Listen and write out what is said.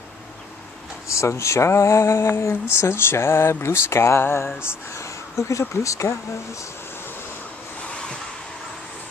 Sunshine, sunshine, blue skies. Look at the blue skies.